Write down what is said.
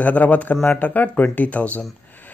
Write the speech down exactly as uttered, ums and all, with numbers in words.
Hyderabad Karnataka twenty thousand.